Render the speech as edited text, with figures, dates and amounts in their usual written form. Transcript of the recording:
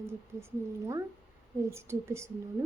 అని చెప్పేసి నేను ఇలా వేసి చూపిస్తున్నాను.